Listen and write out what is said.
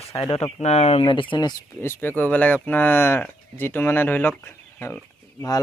ছাইডত আপোনাৰ medicine spray কৰিব লাগে আপোনাৰ, যিটো মানে ধৰি লওক ভাল।